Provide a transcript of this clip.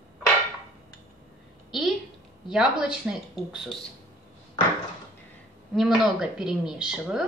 И яблочный уксус. Немного перемешиваю.